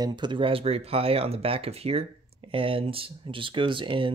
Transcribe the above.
And put the Raspberry Pi on the back of here, and it just goes in.